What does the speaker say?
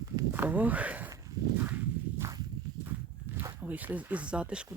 Ох. Вийшли із затишку.